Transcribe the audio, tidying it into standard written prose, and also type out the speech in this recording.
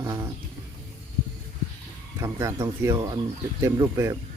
ทำการท่องเที่ยวอันเต็มรูปแบบ